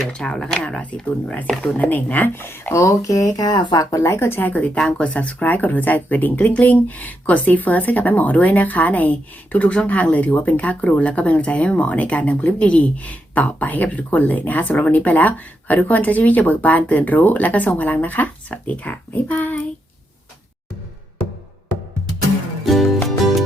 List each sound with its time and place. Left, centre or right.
0.0 s speech: centre
1.8 s a woman's voice: left
2.7 s speech: left
4.0 s a woman's voice: left
4.9 s speech: centre
22.6 s music: centre